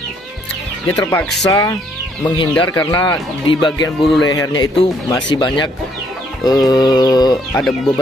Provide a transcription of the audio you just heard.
Dia terpaksa menghindar karena di bagian bulu lehernya itu masih banyak ada.